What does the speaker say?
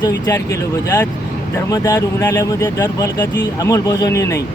विचार केला पाहिजे. आज धर्मदाय रुग्णालयामध्ये दरफलकाची अंमलबजावणी नाही.